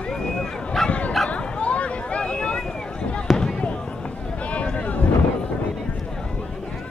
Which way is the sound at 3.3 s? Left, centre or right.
Centre.